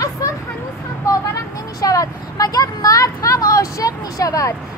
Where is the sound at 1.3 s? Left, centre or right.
Left.